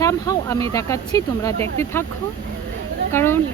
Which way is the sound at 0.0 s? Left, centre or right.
Centre.